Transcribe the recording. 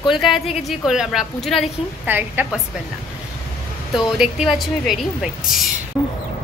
কলকাতা থেকে যে আমরা পুজো না দেখি তাহলে এটা পসিবল না। তো দেখতেই পাচ্ছি আমি রেডি, ওয়েট।